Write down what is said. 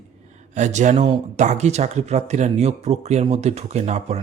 যেন দাগি চাকরি প্রার্থীরা নিয়োগ প্রক্রিয়ার মধ্যে ঢুকে না পড়েন।